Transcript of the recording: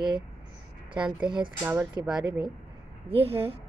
ये जानते हैं इस फ्लावर के बारे में। ये है।